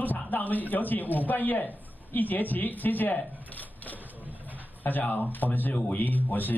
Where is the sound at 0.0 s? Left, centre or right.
Left.